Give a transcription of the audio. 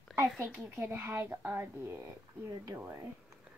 I think you can hang on your door.